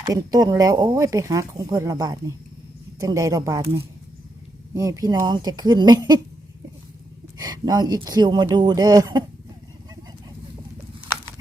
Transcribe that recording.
เป็นต้นแล้วโอ้ยไปหาของเพิ่นระบาดนี่ จังใดระบาดนี่ นี่พี่น้องจะขึ้นไหม น้องอีคิวมาดูเด้อ